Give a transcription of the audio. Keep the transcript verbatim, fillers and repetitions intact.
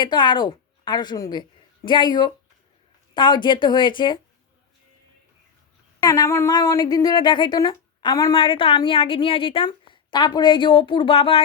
তো আরও আরও শুনবে। যাই হোক, তাও যেতে হয়েছে। কেন, আমার মা অনেক দিন ধরে দেখাইতো না। আমার মায়ের তো আমি আগে নিয়ে যেতাম, তারপরে এই যে অপুর বাবা।